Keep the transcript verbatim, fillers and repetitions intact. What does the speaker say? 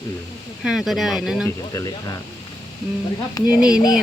ห้าก็ได้นะเนาะ เห็นแต่เลขห้า อืมนี่นี่นี่。